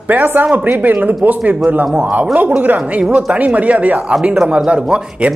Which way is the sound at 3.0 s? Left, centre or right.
Right.